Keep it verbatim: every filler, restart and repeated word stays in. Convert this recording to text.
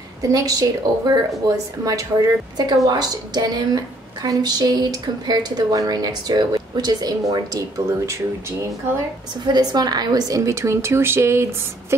The next shade over was much harder. It's like a washed denim kind of shade compared to the one right next to it, which is a more deep blue true jean color. So for this one, I was in between two shades.